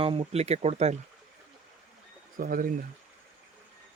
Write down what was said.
ಮುಟ್ಲಿಕ್ಕೆ ಕೊಡ್ತಾ ಇಲ್ಲ. ಸೊ ಅದರಿಂದ.